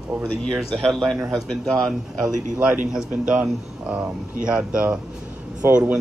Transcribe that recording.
Over the years, the headliner has been done, LED lighting has been done. He had the forward